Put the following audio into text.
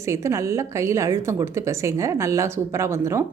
சேர்த்து நல்லா கையில் அழுத்தம் கொடுத்து பிசைங்க, நல்லா சூப்பராக வந்துடும்.